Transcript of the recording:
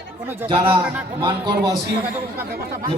যারা মানকরবাসী।